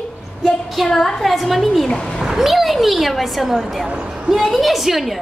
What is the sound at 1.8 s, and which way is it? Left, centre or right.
Speech, centre.